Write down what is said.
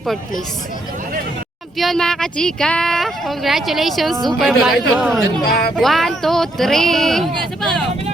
Fourth place. Champion, mga kachika. Congratulations, Super Falcon. 1, 2, 3.